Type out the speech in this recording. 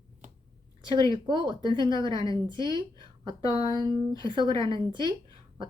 책을 읽고 어떤 생각을 하는지, 어떤 해석을 하는지,